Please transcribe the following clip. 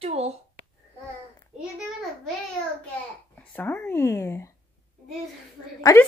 Duel. You're doing a video again. Sorry. I just